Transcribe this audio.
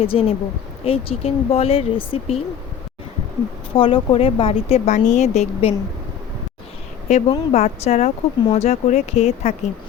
ভেজে নেব। এই চিকেন বলের রেসিপি ফলো করে বাড়িতে বানিয়ে দেখবেন এবং বাচ্চারাও খুব মজা করে খেয়ে থাকে।